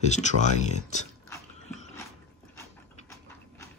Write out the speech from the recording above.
He's trying it.